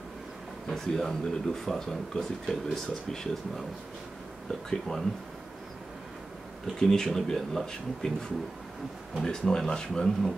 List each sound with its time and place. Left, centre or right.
0.7 s speech: centre
4.6 s speech: centre
6.8 s speech: centre